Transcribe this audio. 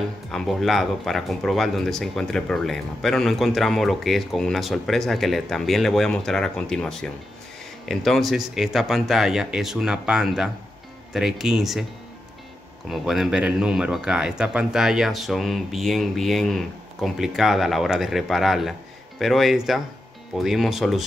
Ambos lados para comprobar dónde se encuentra el problema, pero no encontramos lo que es, con una sorpresa que también le voy a mostrar a continuación. Entonces esta pantalla es una Panda 315, como pueden ver el número acá. Esta pantalla son bien, bien complicadas a la hora de repararla, pero esta pudimos solucionar.